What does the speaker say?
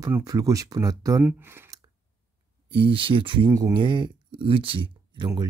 불고 싶은 어떤 이 시의 주인공의 의지 이런 걸.